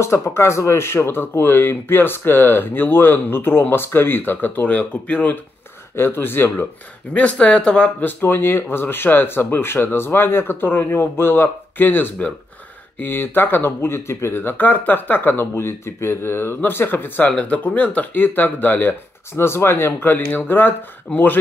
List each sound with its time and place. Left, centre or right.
0.0 s speech: left
5.9 s speech: left
7.2 s speech: centre
8.0 s speech: left
17.3 s speech: centre